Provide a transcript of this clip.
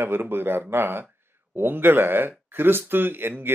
விரும்புகிறார்னா, உங்களை கிறிஸ்து என்கிற